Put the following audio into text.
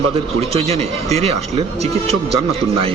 সংবাদের পরিচয় জেনে তেরে আসলেন চিকিৎসক জান্নাতুন নাইম।